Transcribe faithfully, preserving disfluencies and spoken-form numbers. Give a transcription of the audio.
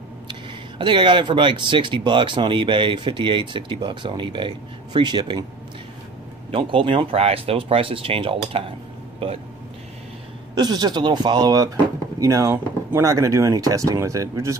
I think I got it for like sixty bucks on eBay, fifty-eight, sixty bucks on eBay. Free shipping. Don't quote me on price. Those prices change all the time. But this was just a little follow-up. You know, we're not gonna do any testing with it. We're just